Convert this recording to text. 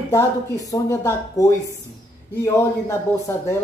Cuidado que Sônia dá coice e olhe na bolsa dela.